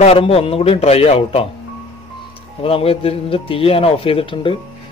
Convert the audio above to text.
ചൂടാറുമ്പോൾ ഒന്നും കൂടി ഡ്രൈ ആവും കേട്ടോ. അപ്പോൾ നമുക്ക് ഇതിന്റെ തീ ഞാൻ ഓഫ് ചെയ്തിട്ടുണ്ട്.